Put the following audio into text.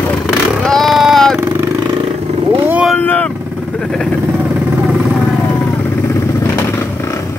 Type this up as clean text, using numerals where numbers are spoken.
Lord. Hold them.